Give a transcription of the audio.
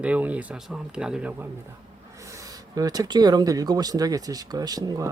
내용이 있어서 함께 나누려고 합니다. 그 책 중에 여러분들 읽어보신 적이 있으실 거예요. 신과